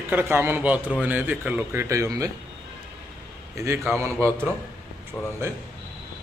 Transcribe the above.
ఇక్కడ common bathroom అనేది ఇక్కడ లొకేట్ అయి ఉంది. ఇది కామన్ బాత్రూమ్ చూడండి.